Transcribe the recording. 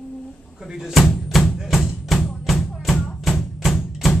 Could be just this.